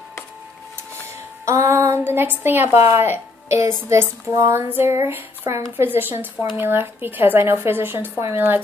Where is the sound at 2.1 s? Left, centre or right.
Right.